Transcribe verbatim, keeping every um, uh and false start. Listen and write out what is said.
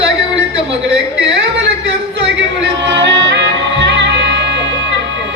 ಕನ್ಸಾಗಿ ಉಳಿತ ಮಗಳೇ, ಕೇವಲ ಕನ್ಸಾಗಿ ಉಳಿತು.